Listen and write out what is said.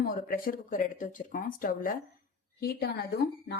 ஒரு pressure cooker எடுத்து வச்சிருக்கோம். ஸ்டவ்ல ஹீட் ஆனதும்.